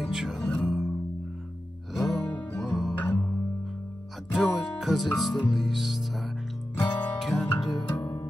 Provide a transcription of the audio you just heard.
Each other, the world. I do it 'cause it's the least I can do.